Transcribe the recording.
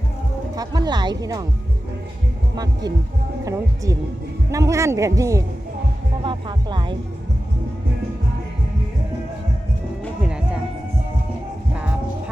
ผักมันหลายพี่น้อง มากินขนมจีนน้ำงานแบบนี้ เพราะว่าผักหลาย โอ้พี่นะจ้ะ ปลา